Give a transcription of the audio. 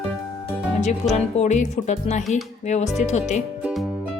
म्हणजे पुरणपोळी फुटत नाही, व्यवस्थित होते.